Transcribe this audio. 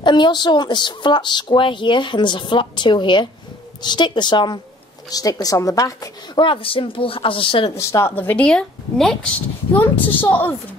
And you also want this flat square here, and there's a flat 2 here. Stick this on, stick this on the back. Rather simple, as I said at the start of the video. Next, you want to sort of